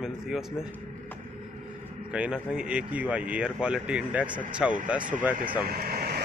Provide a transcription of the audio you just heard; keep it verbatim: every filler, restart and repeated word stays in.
मिलती है उसमें कहीं ना कहीं A Q I air quality index अच्छा होता है सुबह के समय।